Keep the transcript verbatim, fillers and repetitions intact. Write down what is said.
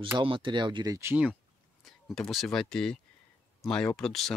Usar o material direitinho, então você vai ter maior produção.